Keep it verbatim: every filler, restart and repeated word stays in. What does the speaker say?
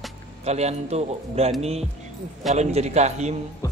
Kalian tuh kok berani calon jadi kahim.